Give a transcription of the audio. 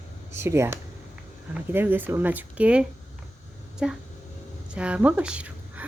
시루야. 가만 기다리고 있어. 엄마 줄게. 자, 자, 먹어, 시루.